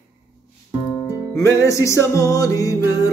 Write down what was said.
Me decís amor y me